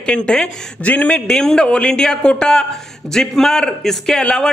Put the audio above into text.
vacant है, जिनमें deemed all India quota, JIPMER, इसके अलावा